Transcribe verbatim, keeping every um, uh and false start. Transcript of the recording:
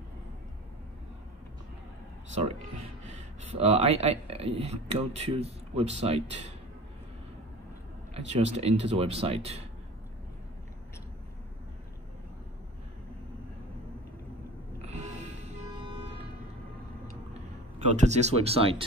Sorry, uh, I, I, I go to website. I just enter the website. Go to this website.